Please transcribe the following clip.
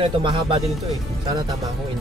Ito, mahaba din ito eh. Sana tama ako.